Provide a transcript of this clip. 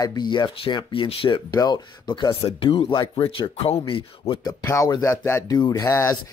IBF championship belt, because a dude like Richard Commey, with the power that that dude has,